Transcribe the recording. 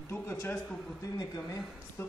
Тук често противника ми стъпва.